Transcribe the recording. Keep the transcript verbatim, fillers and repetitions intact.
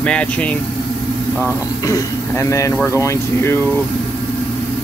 Matching. Um, and then we're going to